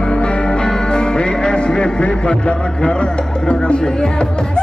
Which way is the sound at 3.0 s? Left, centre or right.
Left.